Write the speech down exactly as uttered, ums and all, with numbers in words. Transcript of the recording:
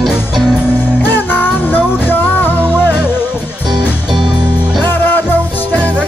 And I know darn well that I don't stand a